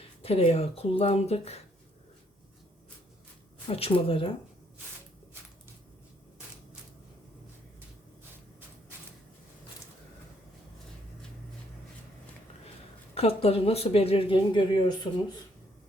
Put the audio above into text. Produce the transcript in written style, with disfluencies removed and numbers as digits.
Tereyağı kullandık açmalara. Katları nasıl belirgin görüyorsunuz.